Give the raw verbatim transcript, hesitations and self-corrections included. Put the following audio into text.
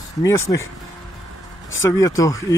Местных советов и